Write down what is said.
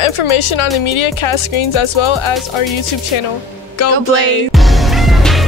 Information on the MediaCast screens as well as our YouTube channel. Go Blaze!